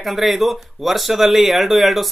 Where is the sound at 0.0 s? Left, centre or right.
Centre.